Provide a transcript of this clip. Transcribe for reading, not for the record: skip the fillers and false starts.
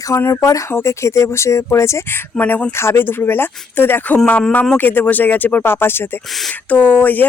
খাওয়ানোর পর ওকে খেতে বসে পড়েছে, মানে এখন খাবে দুপুরবেলা। তো দেখো মাম্মামও খেতে বসে গেছে ওর পাপার সাথে। তো ওই যে।